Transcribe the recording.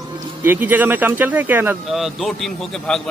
एक ही जगह में काम चल रहा है क्या ना? दो टीम होके भाग।